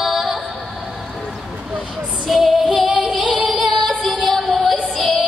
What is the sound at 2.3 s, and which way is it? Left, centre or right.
Female singing, centre.